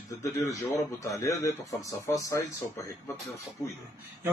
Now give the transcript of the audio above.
د ده ډېره ژوره مطالعه دی په فلسفه، ساینس او په حکمت ډېر ښه پوه دی.